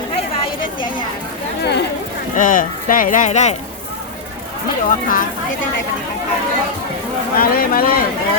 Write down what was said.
ให้บายอยู่ได้เสียอย่าง เออ ได้ได้ได้ ไม่ออกขา เฮ็ดจังไดบัดนี้ค่ะ มาเลยมาเลยเอ